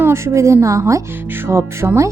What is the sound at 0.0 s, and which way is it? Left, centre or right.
A woman's voice, centre.